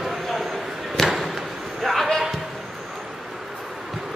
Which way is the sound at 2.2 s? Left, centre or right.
Centre.